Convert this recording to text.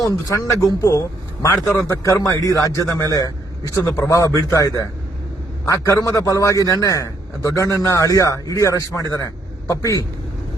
ಒಂದು ಸಣ್ಣ ಗುಂಪು ಮಾಡ್ತಾ ಇರುವಂತ ಕರ್ಮ ಇಡೀ ರಾಜ್ಯದ ಮೇಲೆ ಇಷ್ಟೊಂದು ಪ್ರಭಾವ ಬೀಳ್ತಾ ಇದೆ. ಆ ಕರ್ಮದ ಫಲವಾಗಿ ನಿನ್ನೆ ದೊಡ್ಡಣ್ಣನ ಅಳಿಯ ಇಡೀ ಅರೆಸ್ಟ್ ಮಾಡಿದ್ದಾನೆ. ಪಪ್ಪಿ.